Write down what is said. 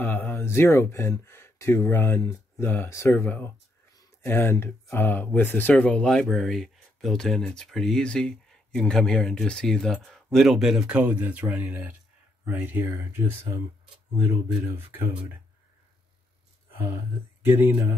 0 pin to run the servo. And with the servo library built in, it's pretty easy. You can come here and just see the little bit of code that's running it right here, just some little bit of code. Getting